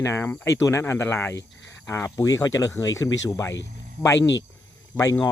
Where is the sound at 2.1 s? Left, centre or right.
Left.